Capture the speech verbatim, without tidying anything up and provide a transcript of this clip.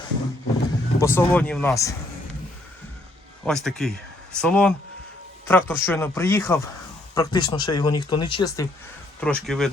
По салоні в нас ось такий салон. Трактор щойно приїхав, практично ще його ніхто не чистив. Трошки видно.